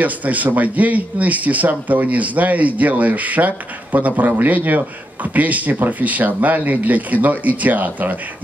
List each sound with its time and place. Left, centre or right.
0.0 s speech: right